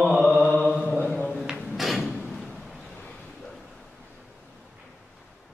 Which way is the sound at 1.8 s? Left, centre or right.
Centre.